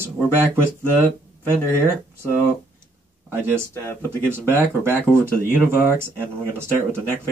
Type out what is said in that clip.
We're back with the Fender here. So I just put the Gibson back. We're back over to the Univox, and we're going to start with the neck